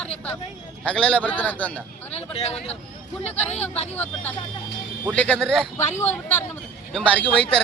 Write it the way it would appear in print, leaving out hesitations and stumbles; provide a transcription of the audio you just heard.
ಹಗಲೆಲ್ಲ ಬರ್ತಾನಂತಂದ. ಕುಡ್ಲಿಕ್ಕಂದ್ರೆ ಬಾರಿ ಹೋಗ್ಬಿಡ್ತಾರ ನಮ್ದು. ನಿಮ್ ಬಾರಿಗೆ ಒಯ್ತಾರ.